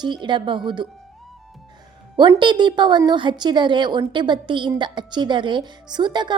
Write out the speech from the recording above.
ಇಡಬಹುದು. ಒಂಟಿ ದೀಪವನ್ನು ಹಚ್ಚಿದರೆ, ಒಂಟಿ ಬತ್ತಿಯಿಂದ ಹಚ್ಚಿದರೆ ಸೂತಕ.